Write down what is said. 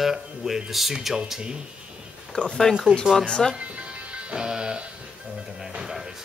With the Sujol team. Got a phone call to answer. I don't know who that is.